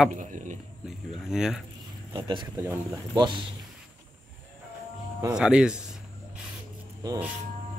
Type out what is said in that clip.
Bilahnya nih. Nih bilahnya ya. Kita tes ketajaman bilahnya, bos. Sadis.